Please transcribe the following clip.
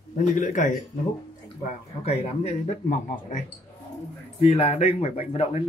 Nó như cái lưỡi cày ấy, nó húc vào, nó cày lắm cái đất mỏng mỏng ở đây. Vì là đây không phải bệnh vận động nên.